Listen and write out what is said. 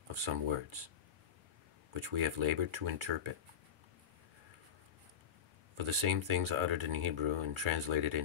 Of some words, which we have labored to interpret. For the same things uttered in Hebrew and translated in